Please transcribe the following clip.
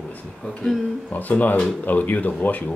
You see. Okay. So now I will give you the wash. You.